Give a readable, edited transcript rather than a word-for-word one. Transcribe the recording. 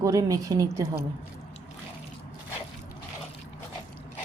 করে মেখে নিতে হবে।